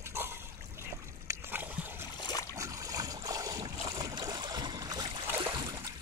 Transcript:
(no speech)